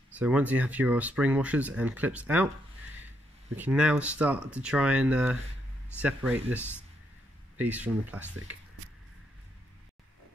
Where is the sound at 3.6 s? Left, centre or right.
Centre.